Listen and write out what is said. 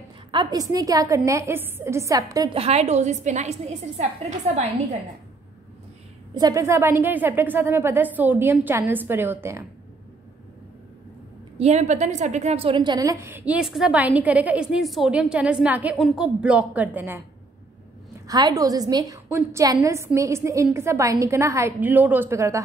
अब इसने क्या करना है, इस receptor high doses पे ना इसने इस रिसेप्टर के साथ बाइंड नहीं करना है, रिसेप्टर के साथ बाइंडिंग करना है। रिसेप्टर के साथ हमें पता है सोडियम चैनल्स पड़े होते हैं, ये हमें पता है रिसेप्टर के साथ सोडियम चैनल है, ये इसके साथ बाइंड नहीं करेगा, इसने इन सोडियम चैनल्स में आके उनको ब्लॉक कर देना है। हाई डोजेज में उन चैनल्स में इसने इनके साथ बाइंड नहीं करना, high low dose पे करता।